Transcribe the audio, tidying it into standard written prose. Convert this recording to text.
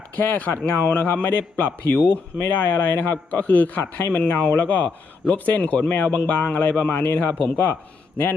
แค่ขัดเงานะครับ ไม่ได้ปรับผิวไม่ได้อะไรนะครับ ก็คือขัดให้มันเงาแล้วก็ลบเส้นขนแมวบางๆอะไรประมาณนี้นะครับ ผมก็แนะ